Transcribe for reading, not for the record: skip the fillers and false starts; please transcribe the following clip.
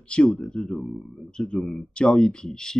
旧的这种交易体系。